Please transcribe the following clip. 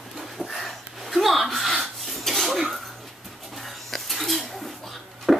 Come on.